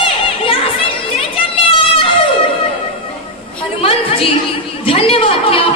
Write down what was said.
यहाँ से ले चलने आया हूँ। हनुमंत जी, धन्यवाद कि।